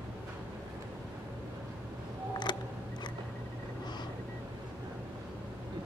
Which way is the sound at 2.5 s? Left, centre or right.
Left.